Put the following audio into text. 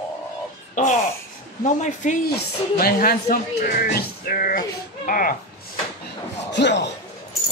Oh, no, my face! My handsome face! Ah.